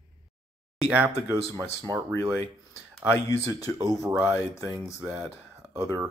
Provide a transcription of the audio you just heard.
The app that goes with my smart relay, I use it to override things that other